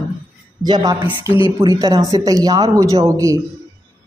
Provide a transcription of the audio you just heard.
जब आप इसके लिए पूरी तरह से तैयार हो जाओगे।